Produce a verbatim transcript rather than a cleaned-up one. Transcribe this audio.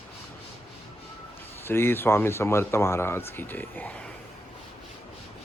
श्री स्वामी समर्थ महाराज की जय.